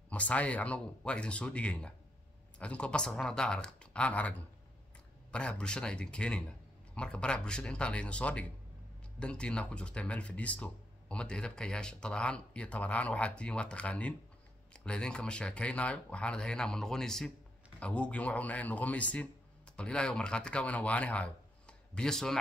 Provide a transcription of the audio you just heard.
Masaayay annagu waa idin soo dhigaynaa, adinkoo basar xun haddaa aragto aan aragno baraha bulshadaan idin keenaynaa. Marka baraha bulshada intaan laydin soo dhigin, dantiinaa ku jirta meel fadhiisto, ummadda edab ka yeesha. Dad ahaan iyo tabar ahaan waxaad tihiin waa taqaaniin, laydinkama sheekaynaayo. Waxaanad haynaa ma noqonaysiin, awowgiin waxuuna ay noqomaysiin. Bal Ilaahay oo markhaati ka inaan waanihaayo biyo sooma.